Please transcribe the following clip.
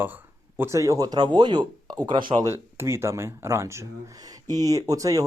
Оце його травою украшали квітами раніше. І оце його.